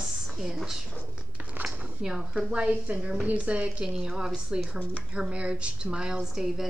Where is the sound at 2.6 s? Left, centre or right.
Right.